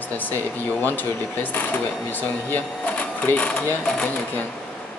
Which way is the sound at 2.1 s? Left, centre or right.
Left.